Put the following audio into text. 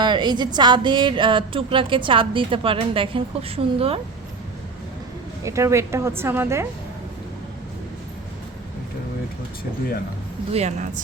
আর এই যে চাঁদের টুকরাকে চাঁদ দিতে পারেন, দেখেন খুব সুন্দর। এটার ওয়েটটা হচ্ছে আমাদের, এটার ওয়েট হচ্ছে 2 আনা। 2 আনা আছে।